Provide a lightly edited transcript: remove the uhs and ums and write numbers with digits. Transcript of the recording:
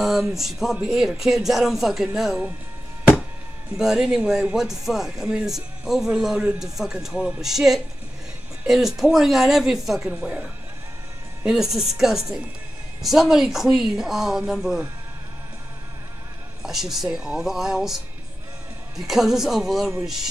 She probably ate her kids. I don't fucking know. But anyway, what the fuck? I mean, it's overloaded the fucking toilet with shit. It is pouring out every fucking where. It is disgusting. Somebody clean aisle number, I should say all the aisles, because it's overloaded with shit.